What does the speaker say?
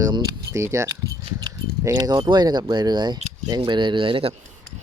มที่จะ แต่งให้เขาด้วยนะครับเรื่อยๆแต่งไปเรื่อยๆนะครับ